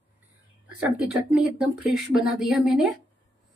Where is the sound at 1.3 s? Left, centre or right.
Centre.